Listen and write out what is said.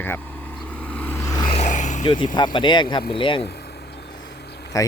ครับ อยู่ที่พระประแดงครับมื้อแลง ถ้า